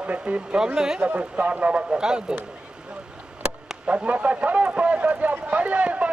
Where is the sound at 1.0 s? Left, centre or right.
Right.